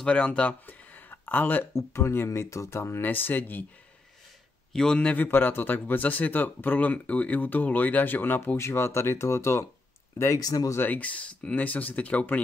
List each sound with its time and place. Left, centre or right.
0.0 s speech: left
0.7 s a sound: left
1.7 s speech: left
2.8 s speech: left
3.1 s speech: left
4.7 s a man's voice: centre
5.1 s speech: left
8.5 s speech: left
10.8 s speech: left